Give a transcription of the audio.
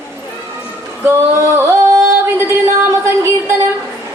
ഗോവിന്ദ തിരുനാമ സങ്കീർത്തനം.